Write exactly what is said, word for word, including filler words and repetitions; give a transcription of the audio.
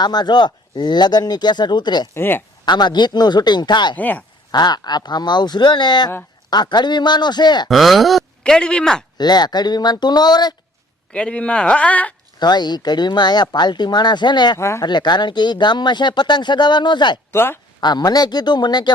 આમાં જો લગનની કેસેટ ઉતરે, હે. આમાં ગીતનું શૂટિંગ થાય. હે. હા, આ ફાર્મ હાઉસ રહ્યો ને, હા. આ કડવી માનો છે. કડવીમાં? લે, કડવી માન તું ન ઓળખ? કડવીમાં, હા. તો ઈ કડવીમાં અહીંયા પાલટી માણસ છે ને, હા. એટલે કારણ કે ઈ ગામમાં છે પતંગ સગાવા ન જાય. તો? આ મને કીધું, મને કે.